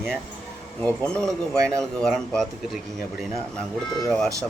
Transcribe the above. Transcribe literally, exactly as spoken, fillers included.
உங்கள் பொண்ணுங்களுக்கு பையனுங்களுக்கு வரேன்னு பார்த்துக்கிட்டு இருக்கீங்க அப்படின்னா நான் கொடுத்துருக்கிற வாட்ஸ்அப்.